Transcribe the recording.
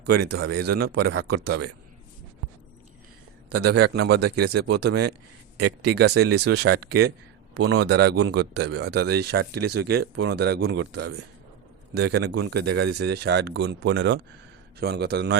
করে নিতে হবে, এই জন্য পরে ভাগ করতে হবে। তা দেখো, এক নম্বর দেখি রয়েছে, প্রথমে একটি গাছের লিচু 60কে 15 দ্বারা গুণ করতে হবে, অর্থাৎ এই 60টি লিচুকে 15 দ্বারা গুণ করতে হবে। দেখো, এখানে গুণ করে দেখা দিচ্ছে যে 60 গুণ 15 সমান কত? 9।